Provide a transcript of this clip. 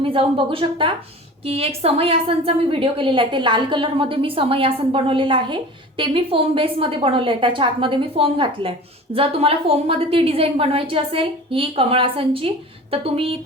तुम्ही जाऊन बघू शकता की एक समयासनचा मी व्हिडिओ केलेला आहे. ते लाल कलरमध्ये मी समयासन बनवलेलं आहे. ते मी फोम बेसमध्ये बनवलं आहे, त्याच्या आतमध्ये मी फोम घातलं आहे. जर तुम्हाला फोममध्ये ती डिझाईन बनवायची असेल ही कमळासनची, तर तुम्ही